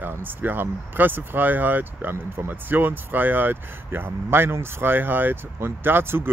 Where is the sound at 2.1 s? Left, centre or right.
Right.